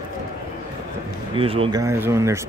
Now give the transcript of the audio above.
Usual guys when there's